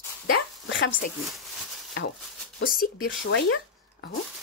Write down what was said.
ده ب5 جنيه اهو. بصي كبير شوية اهو.